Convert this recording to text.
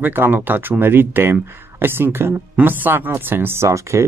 Անօդաչուների դեմ, այսինքն մսաղաց են սարքել։